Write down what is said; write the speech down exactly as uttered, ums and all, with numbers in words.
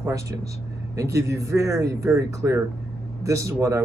Questions and give you very, very clear, this is what I